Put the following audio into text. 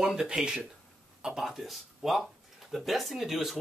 Inform the patient about this? Well, the best thing to do is